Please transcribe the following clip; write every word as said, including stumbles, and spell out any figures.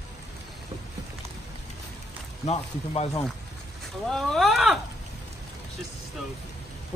Knox, you come by his home. Hello? Ah! It's just a stove.